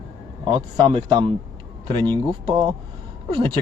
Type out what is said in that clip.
Od samych tam treningów po różne